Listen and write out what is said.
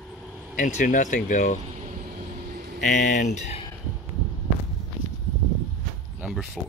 Into Nothingville. And number 4.